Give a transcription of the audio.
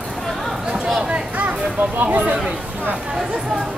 宝宝好了。